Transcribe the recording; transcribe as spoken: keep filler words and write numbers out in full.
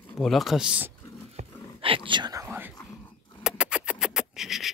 Bola qiz. Jonivor.